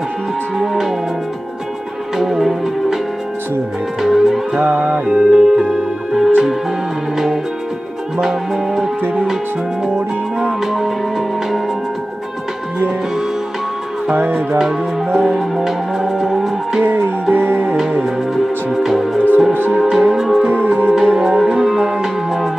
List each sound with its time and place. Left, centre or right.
0.6 s music: centre
2.1 s music: centre
4.0 s music: centre
4.6 s music: right
5.1 s music: centre
8.2 s music: centre
10.6 s music: centre
15.1 s music: centre
16.8 s music: right
18.0 s music: centre
20.4 s music: right
20.9 s music: centre